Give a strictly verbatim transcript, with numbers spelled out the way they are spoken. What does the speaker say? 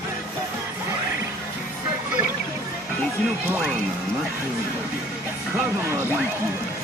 敵のパワーが上がったようだ。カードのアビリティは。